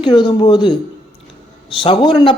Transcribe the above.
எழுதும்போது சகோதரன்.